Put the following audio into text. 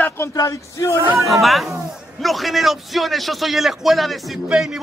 Contradicciones. No genero opciones, yo soy en la escuela de Pain y